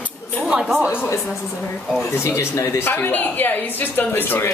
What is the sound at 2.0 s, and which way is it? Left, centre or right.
Speech, left.